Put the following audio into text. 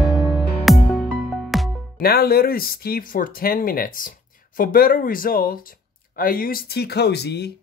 Now let it steep for 10 minutes. For better result, I use Tea Cozy.